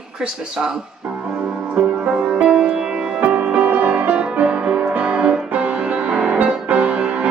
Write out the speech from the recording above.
Christmas song.